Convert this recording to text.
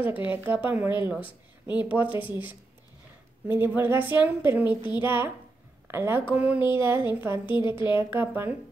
De Tlayacapan, Morelos. Mi hipótesis. Mi divulgación permitirá a la comunidad infantil de Tlayacapan.